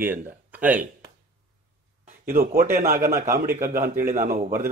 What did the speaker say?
ಅಂದ. ಇದು ಕೋಟೆ ನಾಗನ ಕಾಮಿಡಿ ಕಗ್ಗ ಅಂತೇಳಿ ನಾನು ಬರೆದಿರ್ತಕ್ಕಂಥ.